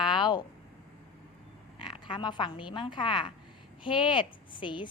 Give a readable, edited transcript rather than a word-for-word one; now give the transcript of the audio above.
า ข้ามมาฝั่งนี้มั่งค่ะ Head ศีร